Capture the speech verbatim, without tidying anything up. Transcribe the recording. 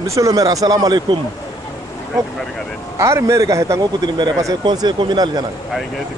Monsieur le maire, assalamu alaikum. Ari maire ga hetango kutini maire parce que conseil communal ɲana.